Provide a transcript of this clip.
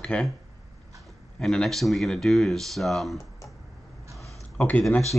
Okay, and the next thing we're going to do is, okay, the next thing